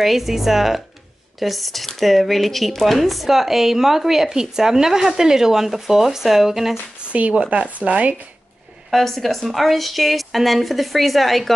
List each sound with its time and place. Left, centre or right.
0.0 s speech: centre
7.1 s speech: right
8.9 s speech: centre